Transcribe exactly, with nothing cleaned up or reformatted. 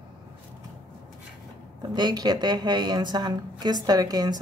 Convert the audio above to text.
तो देख लेते हैं ये इंसान किस तरह के इंसान।